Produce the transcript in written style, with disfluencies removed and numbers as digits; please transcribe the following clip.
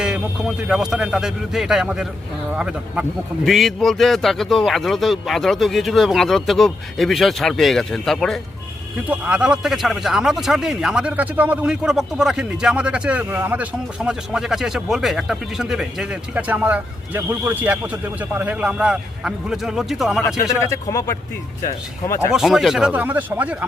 মুখ্যমন্ত্রী ব্যবস্থা নেন তাদের বিরুদ্ধে, এটাই আমাদের আবেদন মুখ্যমন্ত্রী। বিহিত বলতে তাকে তো আদালতেও গিয়েছিল এবং আদালত থেকেও এই বিষয়ে ছাড় পেয়ে গেছেন, তারপরে কিন্তু আদালত থেকে ছাড় পেয়েছে, আমরা তো ছাড় দিইনি। আমাদের কাছে তো উনি কোনো বক্তব্য রাখেননি যে আমাদের কাছে, আমাদের সমাজের কাছে এসে বলবে, একটা পিটিশন দেবে যে ঠিক আছে আমরা যে ভুল করেছি, 1 বছর 1.5 বছর পার হয়ে গেলো, আমি ভুলের জন্য লজ্জিত, আমার কাছে এসে আপনাদের কাছে ক্ষমা প্রার্থী ক্ষমা চাই। অবশ্যই সেটা তো আমাদের সমাজের।